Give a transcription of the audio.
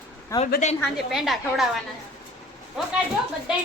હવે બધાને સાંજે પેંડા ખવડાવવાના. રોકાજો બધાને.